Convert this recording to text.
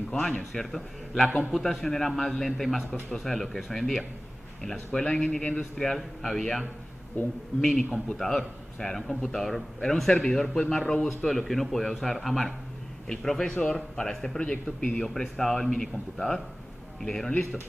Años, ¿cierto? La computación era más lenta y más costosa de lo que es hoy en día. En la Escuela de Ingeniería Industrial había un mini computador, o sea, era un computador, era un servidor pues más robusto de lo que uno podía usar a mano. El profesor para este proyecto pidió prestado el mini computador y le dijeron: listo.